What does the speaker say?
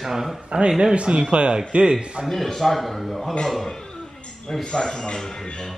I ain't never seen you play like this. I need a shotgun though. Hold on, hold on. Let me slap somebody real quick, bro.